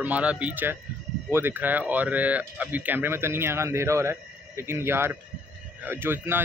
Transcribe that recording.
ओरमारा बीच है वो दिख रहा है, और अभी कैमरे में तो नहीं आएगा, अंधेरा हो रहा है, लेकिन यार जो इतना